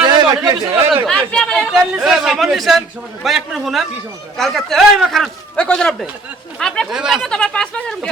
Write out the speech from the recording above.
তেল নিছেন, সাবান নিছেন। ভাই, এক মিনিট শুনেন। কালকে এই মা খারাপ, এই কয়জন আপনি? আপনি কোন তোমার 5 5।